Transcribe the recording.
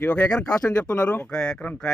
ఒక ఎకరం కాస్ట్ ఏం చెప్తున్నారు? ఒక ఎకరం.